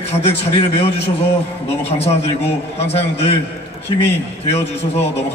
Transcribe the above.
가득 자리를 메워주셔서 너무 감사드리고 항상 늘 힘이 되어주셔서 너무.